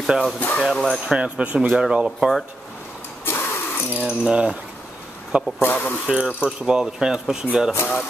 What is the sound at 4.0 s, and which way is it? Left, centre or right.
Speech, centre.